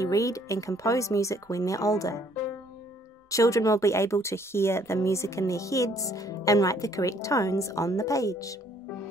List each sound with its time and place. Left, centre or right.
0.0 s speech: left
3.3 s speech: left